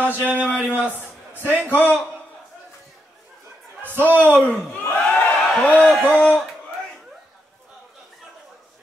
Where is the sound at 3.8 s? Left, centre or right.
Right.